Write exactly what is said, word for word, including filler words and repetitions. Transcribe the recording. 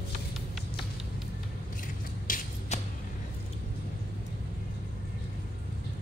(no speech)